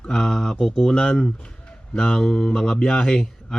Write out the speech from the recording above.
kukunan ng mga biyahe.